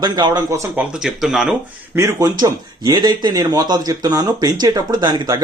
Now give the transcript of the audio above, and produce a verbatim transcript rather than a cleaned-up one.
అర్థం కావడం కోసం కొలత చెప్తున్నాను. మీరు కొంచెం ఏదైతే నేను మోతాదు చెప్తున్నానో పెంచేటప్పుడు దానికి తగ్గ.